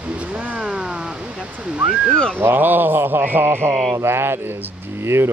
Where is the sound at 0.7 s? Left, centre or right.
Centre.